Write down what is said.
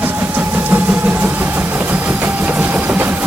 (no speech)